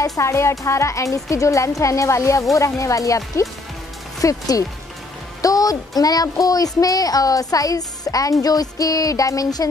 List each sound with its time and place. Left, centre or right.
0.0 s speech: left